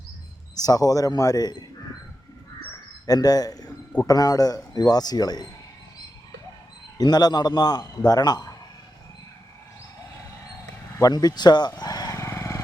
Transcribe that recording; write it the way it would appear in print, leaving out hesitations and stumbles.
സഹോദരന്മാരെ, എന്റെ കുട്ടനാട് നിവാസികളെ, ഇന്നലെ നടന്ന ധരണ വൻപിച്ച.